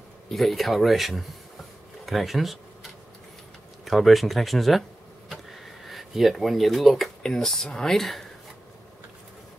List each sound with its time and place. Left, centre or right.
0.3 s speech: centre
3.8 s speech: centre